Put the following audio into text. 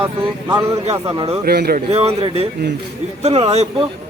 400 gas అన్నాడు రేవంత్ రెడ్డి. రేవంత్ రెడ్డి ఇస్తున్నాడు చెప్పు.